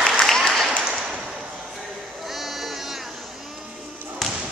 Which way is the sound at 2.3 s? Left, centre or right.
Centre.